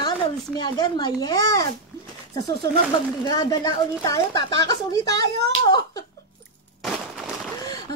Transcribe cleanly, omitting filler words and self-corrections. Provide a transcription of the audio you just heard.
Channel. It's me again, Mayet. Sa susunod, maggagala ulit tayo. Tatakas ulit tayo.